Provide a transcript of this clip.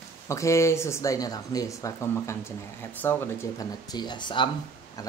OK សួស្តីអ្នកទាំងអស់គ្នាស្វាគមន៍មកកាន់ Channel App Store ក៏ដូចជា Planet GSM។ ឥឡ